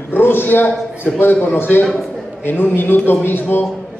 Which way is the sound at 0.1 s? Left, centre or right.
Left.